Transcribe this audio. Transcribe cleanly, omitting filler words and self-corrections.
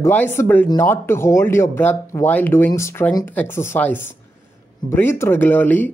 Advisable not to hold your breath while doing strength exercise. Breathe regularly.